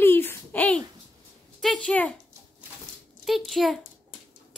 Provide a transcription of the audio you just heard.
Lief. Hé, Tetje. Tetje.